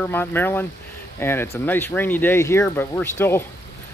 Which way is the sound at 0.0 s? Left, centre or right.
Centre.